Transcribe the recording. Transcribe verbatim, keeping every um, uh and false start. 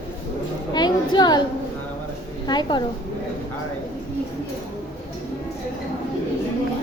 এই উজ্জ্বল, হাই করো।